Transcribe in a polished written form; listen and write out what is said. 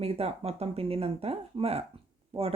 మిగతా మొత్తం పిండినంతా వాటర్.